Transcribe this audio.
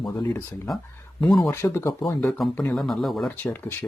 முதலீடு செய்யலாம். 3 வருஷத்துக்கு அப்புறம் இந்த கம்பெனியெல்லாம் நல்ல வளர்ச்சியாக இருக்கு.